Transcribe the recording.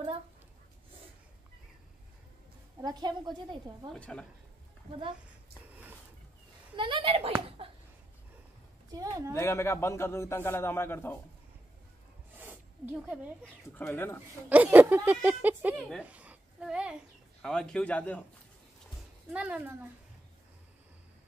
रखिया में कोची देते हो? कुछ ना। बताओ। ना ना ना भैया। चिन्ह ना। देगा मैं क्या बंद कर दूँ तंग कर हमरा करता हूँ। घी खेबे? तू खबे ले ना। ले। लेबे। हमारा घी ज्यादा हो। ना ना ना ना।